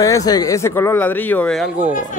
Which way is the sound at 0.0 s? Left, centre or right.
Centre.